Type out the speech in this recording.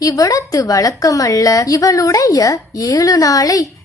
இவ்விடத்து வழக்கமல்ல. இவளுடைய 7 நாளை.